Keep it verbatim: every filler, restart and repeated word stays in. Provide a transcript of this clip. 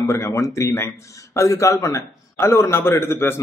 நம்பருங்க one three nine. அதுக்கு கால் பண்ணேன். அதுல ஒரு நபர் எடுத்து பேசினார்.